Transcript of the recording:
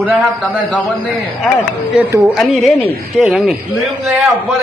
นะครับ จำได้สองคนนี้ เจ๊ตู่ อันนี้เด้นี่ เจ๊หยังนี่ ลืมแล้ว บ่ไ